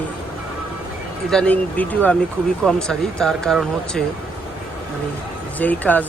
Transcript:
ইদানিং ভিডিও আমি খুবই কম ছাড়ি, তার কারণ হচ্ছে মানে যেই কাজ।